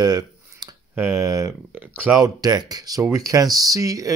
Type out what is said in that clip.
cloud deck. So we can see